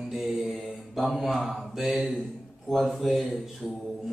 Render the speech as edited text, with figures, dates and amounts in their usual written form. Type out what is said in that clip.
Donde vamos a ver cuál fue su